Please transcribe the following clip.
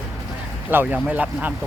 เรายังไม่รับน้ำตรง